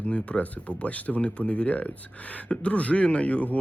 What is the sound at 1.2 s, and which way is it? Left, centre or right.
Speech, left.